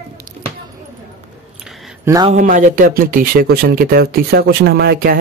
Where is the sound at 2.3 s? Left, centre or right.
Right.